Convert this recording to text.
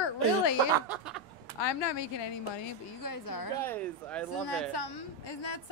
Really? I'm not making any money, but you guys are. You guys, I love it. Isn't that something? Isn't that